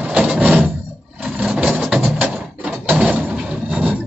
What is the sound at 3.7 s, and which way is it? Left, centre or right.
Printer, right.